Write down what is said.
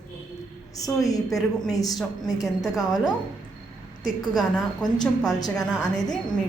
So ఈ పెరుగు మీ ఇష్టం, మీకు ఎంత కావాలో తిక్కుగానా కొంచెం పల్చగానా అనేది మీ.